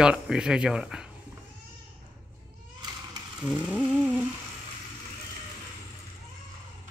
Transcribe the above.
觉了，别睡觉了。哦。